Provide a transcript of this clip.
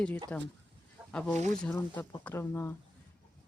Там. Або ось ґрунтопокривна.